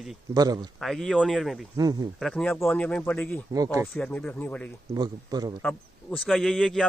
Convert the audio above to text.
बराबर। आएगी ये ऑन ईयर में भी। रखनी आपको ऑन ईयर में भी पड़ेगी, ऑफ ईयर में भी रखनी पड़ेगी। बराबर। अब उसका यही है कि।